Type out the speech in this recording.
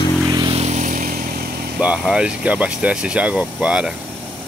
Barragem que abastece Jaguaquara.